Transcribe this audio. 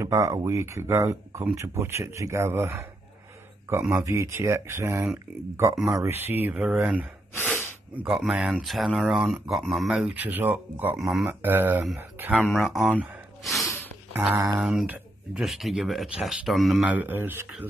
About a week ago, come to put it together, got my VTX in, got my receiver in, got my antenna on, got my motors up, got my camera on, and just to give it a test on the motors, because